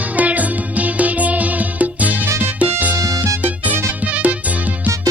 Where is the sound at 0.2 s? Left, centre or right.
Right.